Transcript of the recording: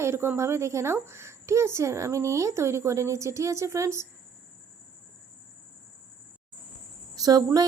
এরকমভাবে দেখে নাও, ঠিক আছে? আমি নিয়ে তৈরি করে নিচ্ছি, ঠিক আছে ফ্রেন্ডস? সবগুলো।